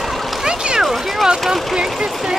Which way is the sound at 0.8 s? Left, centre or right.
Centre.